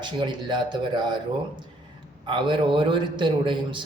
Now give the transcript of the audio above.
സാക്ഷികളില്ലാത്തവരാരോ അവരോരോരുത്തരുടെയും.